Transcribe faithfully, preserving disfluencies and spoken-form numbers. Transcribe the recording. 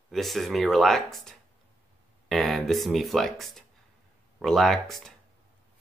This is me relaxed, and this is me flexed. Relaxed,